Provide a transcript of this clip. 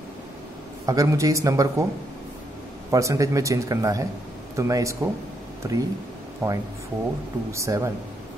अगर मुझे इस नंबर को परसेंटेज में चेंज करना है तो मैं इसको 3.427।